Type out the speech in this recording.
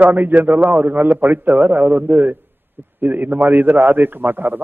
Attorney ஜெனரலும் அவர் நல்ல படித்தவர். அவர் வந்து இந்த மாதிரி இதில் ஆதரிக்க மாட்டார்.